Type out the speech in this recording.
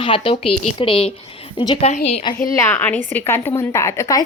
पाहतो की इकडे जे काही अहिल्या आणि श्रीकांत म्हणतात, काय?